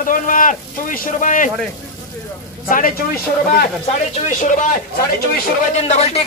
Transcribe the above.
दोन वार 2400 रुपये, 2450 रुपये, 2450 रुपये, 2450 रुपये, 3 डबल टी.